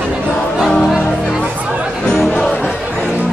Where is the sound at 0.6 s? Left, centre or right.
Centre.